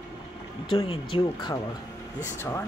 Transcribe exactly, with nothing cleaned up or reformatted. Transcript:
I'm doing a dual colour this time.